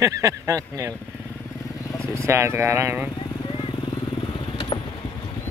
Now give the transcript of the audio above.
Susah sekarang, emang.